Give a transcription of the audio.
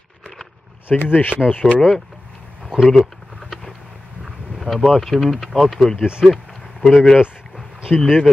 8 yaşından sonra kurudu. Yani bahçemin alt bölgesi burada biraz kirli ve